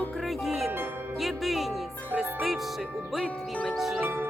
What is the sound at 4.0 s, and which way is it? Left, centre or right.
Music, right.